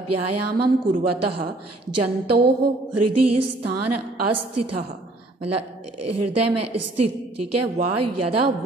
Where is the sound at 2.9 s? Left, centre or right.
Right.